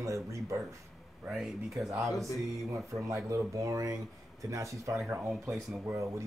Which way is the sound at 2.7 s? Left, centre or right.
Right.